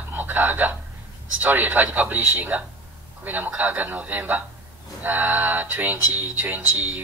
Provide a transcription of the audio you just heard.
Story etwagipublishinga 16 November 2020.